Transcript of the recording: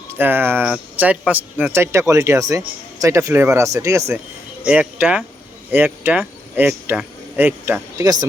চারটা কোয়ালিটি আছে, চারটা ফ্লেভার আছে, ঠিক আছে। একটা একটা একটা একটা, ঠিক আছে।